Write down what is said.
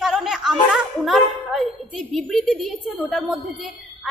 কারণে আমরা ওনার যে বিবৃতি দিয়েছেন ওটার মধ্যে যে